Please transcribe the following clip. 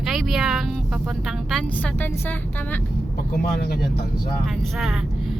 Kaybiang, papuntang Tanza, Tanza, tama? Pag kumanan ka dyan, Tanza. Tanza.